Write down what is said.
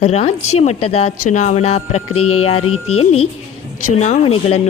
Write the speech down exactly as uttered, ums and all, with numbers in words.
ರಾಜ್ಯ ಮಟ್ಟದ ಚುನಾವಣಾ ಪ್ರಕ್ರಿಯೆಯ ರೀತಿಯಲ್ಲಿ ಚುನಾವಣೆಗಳನ್ನು.